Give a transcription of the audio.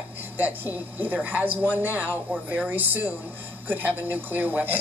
That he either has one now or very soon could have a nuclear weapon.